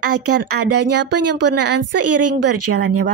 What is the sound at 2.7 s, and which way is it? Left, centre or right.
Speech, right.